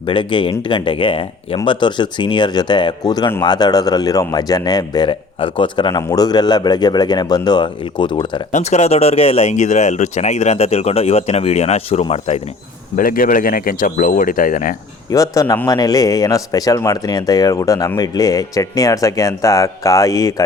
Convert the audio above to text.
ಬೆಳಗ್ಗೆ 8 ಗಂಟೆಗೆ 80 ವರ್ಷದ ಸೀನಿಯರ್ ಜೊತೆ ಕೂತ್ಕೊಂಡು ಮಾತಾಡೋದ್ರಲ್ಲಿರೋ ಮಜಾನೇ ಬೇರೆ. ಅದಕ್ಕೋಸ್ಕರ ನಮ್ಮ ಹುಡುಗರೆಲ್ಲ ಬೆಳಗ್ಗೆ ಬೆಳಗ್ಗೆನೆ ಬಂದು ಇಲ್ಲಿ ಕೂತ್ಬಿಡ್ತಾರೆ. ನಮಸ್ಕಾರ ದೊಡ್ಡವ್ರಿಗೆ ಎಲ್ಲ, ಹೆಂಗಿದ್ರೆ ಎಲ್ಲರೂ ಚೆನ್ನಾಗಿದ್ರೆ ಅಂತ ತಿಳ್ಕೊಂಡು ಇವತ್ತಿನ ವೀಡಿಯೋನ ಶುರು ಮಾಡ್ತಾ ಇದ್ದೀನಿ. ಬೆಳಗ್ಗೆ ಬೆಳಗ್ಗೆನೆ ಕೆಂಚ ಬ್ಲೌ ಹೊಡಿತಾ ಇದ್ದಾನೆ. ಇವತ್ತು ನಮ್ಮ ಮನೇಲಿ ಏನೋ ಸ್ಪೆಷಲ್ ಮಾಡ್ತೀನಿ ಅಂತ ಹೇಳ್ಬಿಟ್ಟು ನಮ್ಮ ಇಡ್ಲಿ ಚಟ್ನಿ ಆಡ್ಸೋಕ್ಕೆ ಅಂತ ಕಾಯಿ.